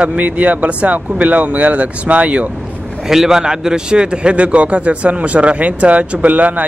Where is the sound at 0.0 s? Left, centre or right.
Right.